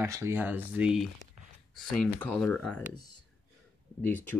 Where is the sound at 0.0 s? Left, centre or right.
Centre.